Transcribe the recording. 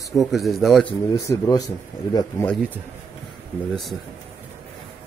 Сколько здесь? Давайте на весы бросим. Ребят, помогите на весы.